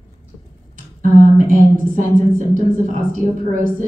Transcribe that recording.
And signs and symptoms of osteoporosis.